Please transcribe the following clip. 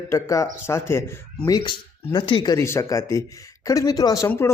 ટકા સાથે મિક્સ નથી કરી શકાતી. ખેડૂત મિત્રો, આ સંપૂર્ણ.